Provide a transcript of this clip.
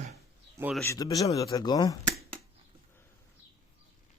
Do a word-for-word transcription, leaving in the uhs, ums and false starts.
Może się dobierzemy do tego.